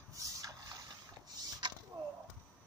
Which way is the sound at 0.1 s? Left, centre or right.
Right.